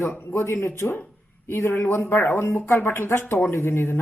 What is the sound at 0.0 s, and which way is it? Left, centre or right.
Speech, left.